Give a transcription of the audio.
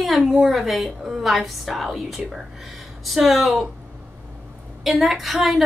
I'm more of a lifestyle YouTuber. So in that kind